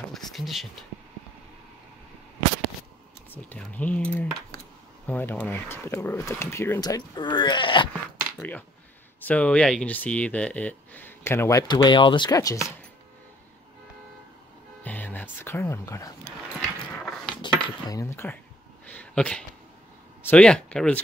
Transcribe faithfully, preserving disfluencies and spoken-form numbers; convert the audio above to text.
It looks conditioned. Let's look down here. Oh, I don't want to tip it over with the computer inside. There we go. So yeah, you can just see that it kind of wiped away all the scratches. And that's the car alarm going off. Kids are playing in the car. Okay. So yeah, got rid of the